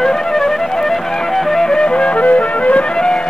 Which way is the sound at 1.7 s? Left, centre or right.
Left.